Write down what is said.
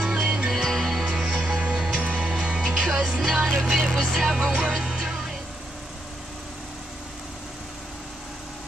Because none of it was ever worth the risk.